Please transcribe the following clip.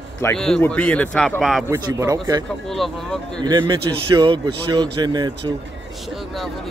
Like, who would be in the top five with you? But okay. A couple of them up there. You didn't mention Suge, but Suge's in there too. Suge not really.